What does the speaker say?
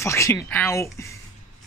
Fucking out.